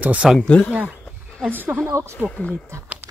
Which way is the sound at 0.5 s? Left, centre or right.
Left.